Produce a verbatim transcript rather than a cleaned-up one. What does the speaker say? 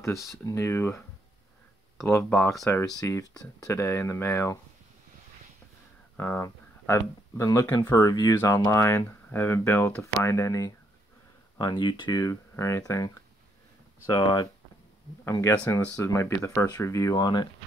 This new glove box I received today in the mail. Um, I've been looking for reviews online. I haven't been able to find any on YouTube or anything. So I, I'm guessing this is, might be the first review on it.